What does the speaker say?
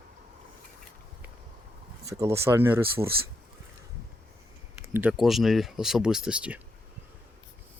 Це колосальний ресурс для кожної особистості.